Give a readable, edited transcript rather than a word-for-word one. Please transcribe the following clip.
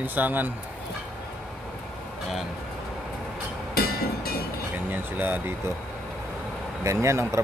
Linsangan. Yan. Ganyan sila dito. Ganyan ang trabaho.